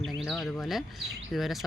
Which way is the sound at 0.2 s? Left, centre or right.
Centre.